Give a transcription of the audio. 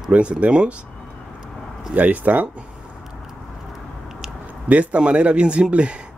Lo encendemos y ahí está. De esta manera, bien simple.